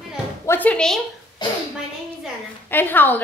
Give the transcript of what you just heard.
Hello. What's your name? My name is Anna. And how old